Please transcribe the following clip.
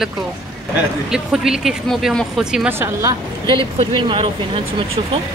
لكم les produits اللي كيخدموا بهم اخوتي ما شاء الله، غير les produits المعروفين. ها أنتم تشوفوا.